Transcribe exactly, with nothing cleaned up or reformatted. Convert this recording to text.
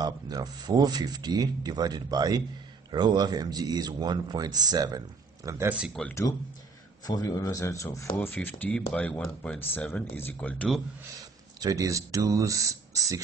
Uh, four fifty divided by rho of Mg is one point seven, and that's equal to four fifty, so four fifty by one point seven is equal to, so it is two six.